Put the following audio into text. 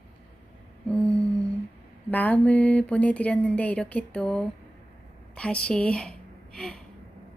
마음을 보내드렸는데 이렇게 또 다시.